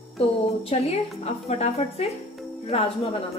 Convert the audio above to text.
तो चलिए अब फटाफट से राजमा बनाना।